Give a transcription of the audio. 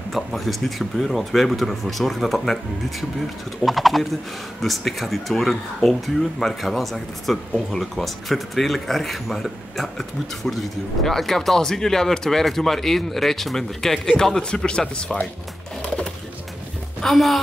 Dat mag dus niet gebeuren, want wij moeten ervoor zorgen dat dat net niet gebeurt. Het omgekeerde. Dus ik ga die toren omduwen, maar ik ga wel zeggen dat het een ongeluk was. Ik vind het redelijk erg, maar ja, het moet voor de video. Ja, ik heb het al gezien, jullie hebben er te weinig. Doe maar één rijtje minder. Kijk, ik kan dit super satisfying. Allemaal.